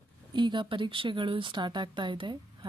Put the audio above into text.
ಈಗ ಪರೀಕ್ಷೆಗಳು ಸ್ಟಾರ್ಟ್ ಆಗ್ತಾ ಇದೆ.